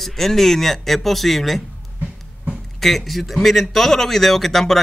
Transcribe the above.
En línea es posible que, si usted, miren todos los videos que están por